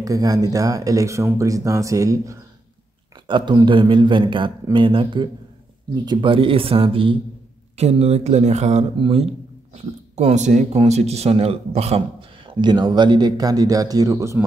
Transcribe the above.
Candidat élection présidentielle atum 2024. Mais nag ñu ci bari instant bi kenn rek la ñuy xaar, muy Conseil constitutionnel, ba xam dina valider candidature Ousmane.